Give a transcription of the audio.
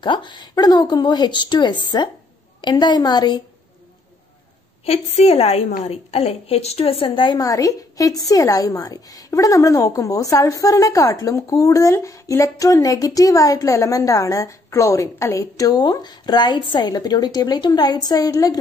ഇവിടെ നോക്കുമ്പോൾ H2S എന്തായി മാറി? HCl ആയി മാറി അല്ലെ? H2S എന്തായി മാറി? HCl ആയി മാറി. ഇവിടെ നമ്മൾ നോക്കുമ്പോൾ സൾഫറിനെക്കാട്ടിലും കൂടുതൽ ഇലക്ട്രോ നെഗറ്റീവ് ആയിട്ടുള്ള എലമെന്റ് ആണ് ക്ലോറിൻ അല്ലെ? ഏറ്റവും റൈറ്റ് സൈഡിൽ, പീരിയോഡിക് ടേബിൾ ഏറ്റവും റൈറ്റ് സൈഡിലെ.